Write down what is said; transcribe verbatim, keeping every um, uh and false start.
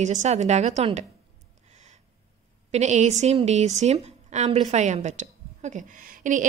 അതിന്റെ അകത്തുണ്ട്. പിന്നെ എ സിയും ഡി സിയും ആംപ്ലിഫൈ ചെയ്യാൻ പറ്റും. ഓക്കെ, ഇനി.